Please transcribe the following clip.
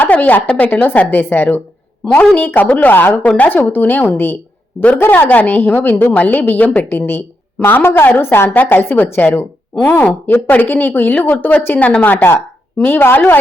పాతవి అట్టపెట్టెలో సర్దేశారు. మోహిని కబుర్లు ఆగకుండా చెబుతూనే ఉంది. దుర్గ రాగానే హిమబిందు మళ్లీ బియ్యం పెట్టింది. మామగారు శాంత కలిసి వచ్చారు. ఇప్పటికి నీకు ఇల్లు గుర్తు వచ్చిందన్నమాట. మీ వాళ్ళు.